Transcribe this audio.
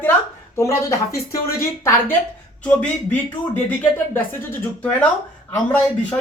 তোমরা যদি হাফিজ theology target চবি B2 dedicated ব্যাচে যদি যুক্ত হয়ে নাও, আমরা এই বিষয়।